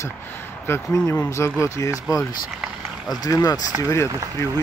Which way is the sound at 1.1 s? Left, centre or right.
Left.